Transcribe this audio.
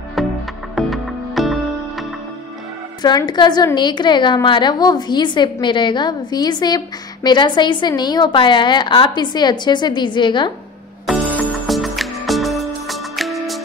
Front का जो नेक रहेगा हमारा वो वी शेप में रहेगा। वी शेप मेरा सही से नहीं हो पाया है, आप इसे अच्छे से दीजिएगा।